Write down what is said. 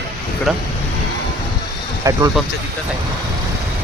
इकडं पेट्रोल पंपच्या तिथंच आहे.